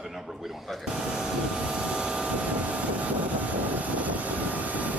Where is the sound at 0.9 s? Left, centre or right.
Centre.